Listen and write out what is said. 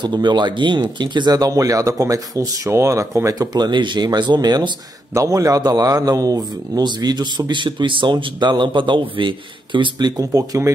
Do meu laguinho, quem quiser dar uma olhada como é que funciona, como é que eu planejei mais ou menos, dá uma olhada lá nos vídeos substituição da lâmpada UV, que eu explico um pouquinho melhor.